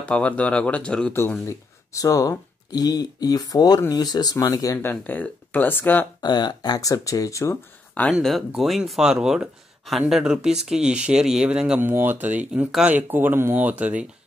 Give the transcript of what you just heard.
Power ద్వారా కూడా జరుగుతూ ఉంది. సో ఈ 4 న్యూసెస్ మనకి ఏంటంటే ప్లస్గా యాక్సెప్ట్ చేయొచ్చు. And going forward 100 రూపీస్కి ఈ షేర్ ఏ విధంగా మూవ్ అవుతుంది, ఇంకా ఎక్కువ కూడా మూవ్ అవుతుంది.